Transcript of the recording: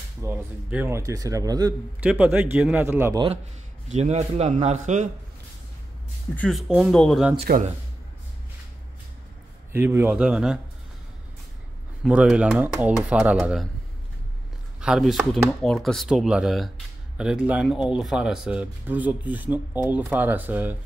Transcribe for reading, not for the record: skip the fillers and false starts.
Xudo xohlasa, bemalol kelsanglar bo'ladi. Tepada generatorlar bor. Generatorlar narxi 310 dollardan chiqadi. И bu yoqda mana muraveylarni oldi faralari, harbiy skuterni orqa stoplari, Redline'ni oldi farasi, 133ni oldi farasi.